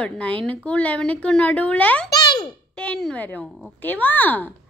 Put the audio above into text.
9க்கும் 11க்கும் நடுவில் 10 வரும். ஓகேவா?